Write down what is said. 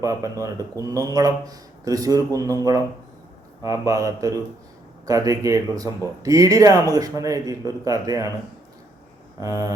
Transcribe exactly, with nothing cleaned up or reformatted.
പാപ്പൻ എന്ന് പറഞ്ഞിട്ട് കുന്നംകുളം, തൃശ്ശൂർ കുന്നംകുളം ആ ഭാഗത്തൊരു കഥയൊക്കെ ആയിട്ടുള്ളൊരു സംഭവം. ടി ഡി രാമകൃഷ്ണൻ എഴുതിയിട്ടുള്ളൊരു കഥയാണ്.